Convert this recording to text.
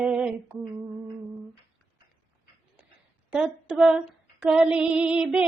ತತ್ವ ಕಲಿಬೇಕು.